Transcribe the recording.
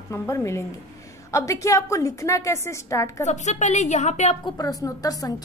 Number मिलेंगे। अब देखिए आपको लिखना कैसे स्टार्ट कर। सबसे पहले यहाँ पे आपको प्रश्नोत्तर संख्या।